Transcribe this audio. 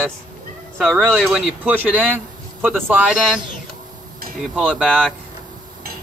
So really, when you push it in, put the slide in, you can pull it back.